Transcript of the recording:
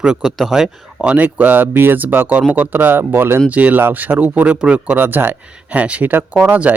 প্রয়োগ করতে হয়। অনেক বিএস বা কর্মকর্তারা বলেন যে লাল সার উপরে প্রয়োগ করা যায়। হ্যাঁ, সেটা করা যায়।